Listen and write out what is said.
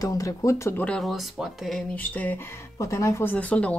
Un trecut dureros, poate n-ai fost destul de